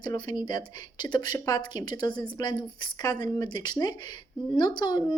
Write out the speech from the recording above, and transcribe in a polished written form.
Metylofenidat, czy to przypadkiem, czy to ze względów wskazań medycznych, no to